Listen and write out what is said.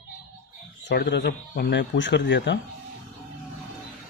Sorry, थोड़ा सा हमने पुश कर दिया था।